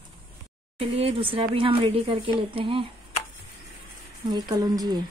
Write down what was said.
चलिए दूसरा भी हम रेडी करके लेते हैं। ये कलौंजी है।